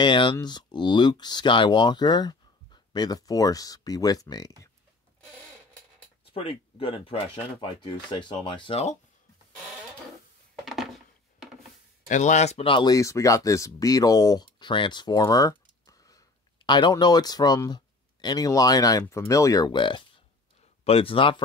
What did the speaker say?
Hands, Luke Skywalker. May the Force be with me. It's a pretty good impression, if I do say so myself. And last but not least, we got this Beetle Transformer. I don't know it's from any line I'm familiar with, but it's not from